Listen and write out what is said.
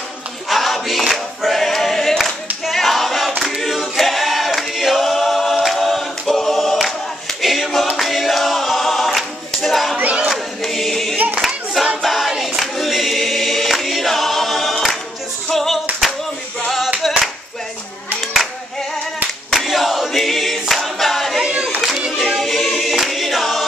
I'll be your friend. I'll help you carry on, for it won't be long till I'm gonna need somebody to lean on. Just call for me, brother, when you need a hand. We all need somebody to lean on.